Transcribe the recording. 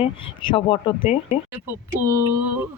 সব অটোতে। পপ্পু।